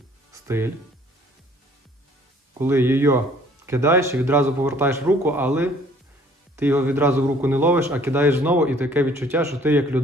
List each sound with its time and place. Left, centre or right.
0.4 s speech: centre
2.6 s a man's voice: centre